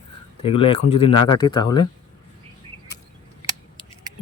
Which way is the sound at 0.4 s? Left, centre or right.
Centre.